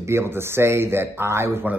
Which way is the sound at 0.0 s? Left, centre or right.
Right.